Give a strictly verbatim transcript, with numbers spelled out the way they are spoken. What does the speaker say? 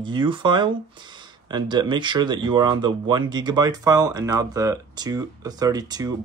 U file, and uh, make sure that you are on the one gigabyte file and not the two thirty-two.